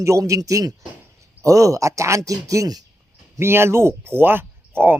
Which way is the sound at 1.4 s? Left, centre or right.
Right.